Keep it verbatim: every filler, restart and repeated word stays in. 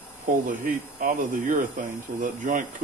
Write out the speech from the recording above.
Pull the heat out of the urethane so that joint